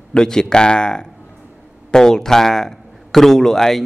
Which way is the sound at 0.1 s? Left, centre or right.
Centre.